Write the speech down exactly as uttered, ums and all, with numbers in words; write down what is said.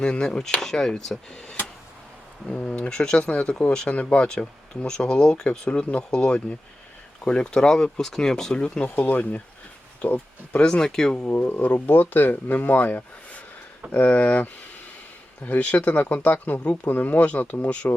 Не очищаються. М, Якщо чесно, я такого ще не бачив, тому що головки абсолютно холодні. Колектора випускні абсолютно холодні. То признаків роботи немає. Е, грішити на контактну групу не можна, тому що